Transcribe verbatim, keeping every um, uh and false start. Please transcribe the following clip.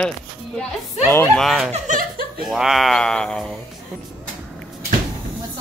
Yes. Oh my. Wow.